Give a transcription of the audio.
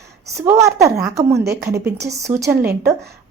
శుభవార్త రాకముందే కనిపించే సూచనలేంటో.